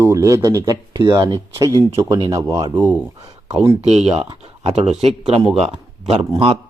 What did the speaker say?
లేదని గట్టిగా నిశ్చయించుకొనినవాడు. కౌంతేయ, అతడు శీఘ్రముగా ధర్మాత్మ.